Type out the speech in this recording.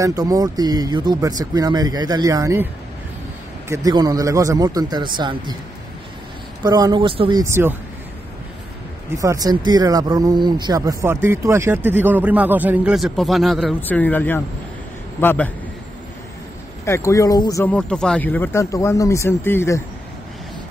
Sento molti youtubers qui in America italiani che dicono delle cose molto interessanti, però hanno questo vizio di far sentire la pronuncia per forza, addirittura certi dicono prima cosa in inglese e poi fanno la traduzione in italiano. Vabbè, ecco, io lo uso molto facile, pertanto quando mi sentite